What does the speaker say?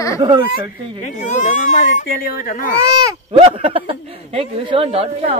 Cái cứ mà tiền liêu cho nó. Cái cứ số đó.